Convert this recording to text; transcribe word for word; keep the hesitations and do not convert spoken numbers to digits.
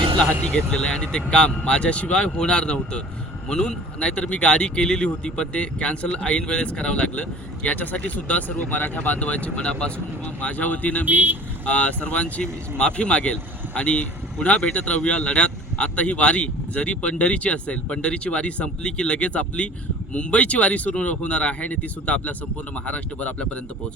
हाती घेतलेलं आहे आणि ते काम माझ्याशिवाय होणार नव्हतं म्हणून, नाहीतर मी गाडी केलेली होती, पण ते कॅन्सल ऐन वेळेस करावं लागलं. याच्यासाठी सुद्धा सर्व मराठा बांधवांची मनापासून व माझ्या वतीनं मी अ, सर्वांची माफी मागेल आणि पुन्हा भेटत राहूया लढ्यात. आता ही वारी जरी पंढरीची असेल, पंढरीची वारी संपली की लगेच आपली मुंबईची वारी सुरू होणार आहे आणि ती सुद्धा आपल्या संपूर्ण महाराष्ट्रभर आपल्यापर्यंत पोहोच.